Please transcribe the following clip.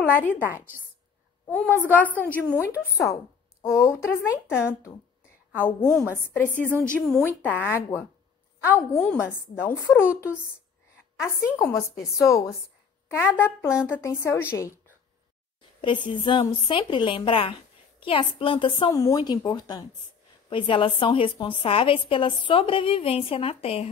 Particularidades. Umas gostam de muito sol, outras nem tanto. Algumas precisam de muita água, algumas dão frutos. Assim como as pessoas, cada planta tem seu jeito. Precisamos sempre lembrar que as plantas são muito importantes, pois elas são responsáveis pela sobrevivência na Terra.